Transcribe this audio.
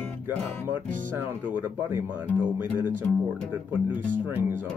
got much sound to it. A buddy of mine told me that it's important to put new strings on.